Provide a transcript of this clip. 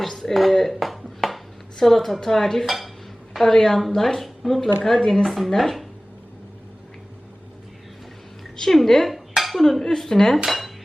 Salata tarif arayanlar mutlaka denesinler. Şimdi bunun üstüne